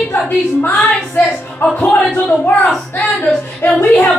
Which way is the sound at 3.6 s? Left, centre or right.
Left.